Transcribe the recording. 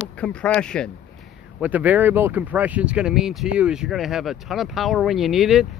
Compression. What the variable compression is going to mean to you is you're going to have a ton of power when you need it.